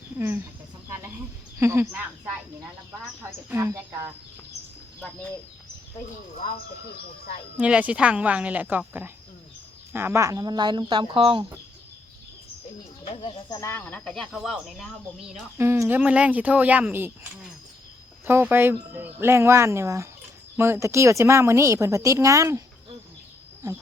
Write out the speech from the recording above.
แต่สำคัญนะ กอกน้ำใส่นี่นะลำบาก เขาจะขับยังกะ บัดนี้ไปหิ้วเอาแต่ที่ผู้ใส่ นี่แหละสิทางวางนี่แหละกอกก็ได้ หน้าบ้านนะมันไหลลงตามคลอง ไปหิ้วแล้วเฮือนก็สะนางอะนะ ก็ย่านเขาเว้านี่นะ เฮาบ่มีเนาะ เดี๋ยวมื้อแลงสิโทรย้ำอีก โทรไปแลงวานนี่ว่า มื้อตะกี้ว่าสิมามื้อนี้ เพิ่นไปติดงาน